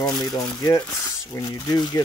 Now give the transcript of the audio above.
Normally don't get. When you do get